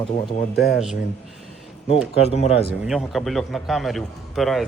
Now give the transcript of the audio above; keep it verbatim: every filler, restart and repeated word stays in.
От, от, от, де ж він? Ну, в кожному разі, у нього кабельок на камері впирається.